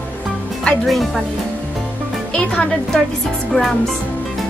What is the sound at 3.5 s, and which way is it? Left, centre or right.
Music, centre.